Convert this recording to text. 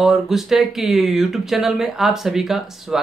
और गुजटेक के YouTube channel में आप सभी का स्वागत।